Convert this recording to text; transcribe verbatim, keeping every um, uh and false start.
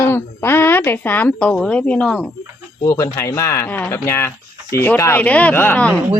ป้าได้สามโตเลยพี่น้อง ผู้เพิ่นไหมา ค่ะ กับยาสี่ จด เก้า ไว้เด้อพี่น้อง